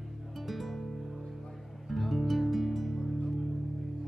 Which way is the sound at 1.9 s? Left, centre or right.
Centre.